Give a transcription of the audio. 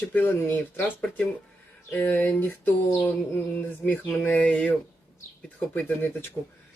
Зачепила, ні в транспорті ніхто не зміг мене її підхопити ниточку.